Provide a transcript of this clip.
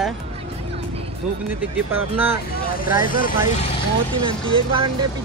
धूप नहीं दिखती, पर अपना ड्राइवर भाई बहुत ही मेहनती। एक बार अंडे।